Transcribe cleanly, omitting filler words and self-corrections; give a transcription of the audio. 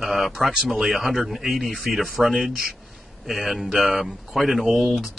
Approximately 180 feet of frontage, and quite an old